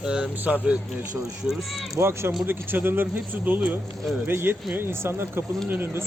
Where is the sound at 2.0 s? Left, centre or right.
Right.